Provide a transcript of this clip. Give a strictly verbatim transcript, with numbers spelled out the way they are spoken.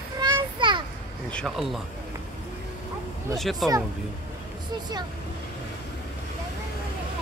فرنسا. ان شاء الله. ماشي طوموبيل. شوف شوف.